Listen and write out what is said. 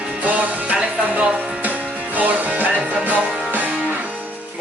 볼 알렉산더, 볼 알렉산더.